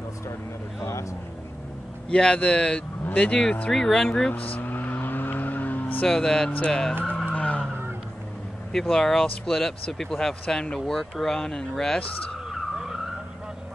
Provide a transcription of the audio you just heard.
They'll start another class. Yeah, they do 3 run groups so that people are all split up so people have time to work, run, and rest.